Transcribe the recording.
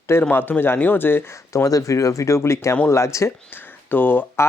মাধ্যমে জানিও যে তোমাদের ভিডিওগুলি কেমন লাগছে। তো।